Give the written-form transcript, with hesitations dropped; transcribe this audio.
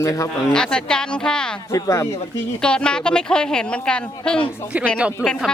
ไหมครับ อัศจรรย์ค่ะ คิดว่า เกิดมาก็ไม่เคยเห็นเหมือนกัน เพิ่งเห็นเป็นครั้ง